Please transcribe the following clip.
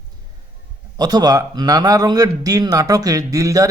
অথবা নানা রঙের দিন নাটকে দিলদার।